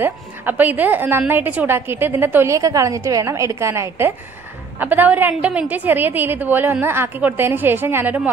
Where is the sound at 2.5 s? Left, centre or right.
Right.